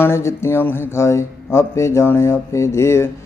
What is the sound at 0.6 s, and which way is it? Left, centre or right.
Speech, left.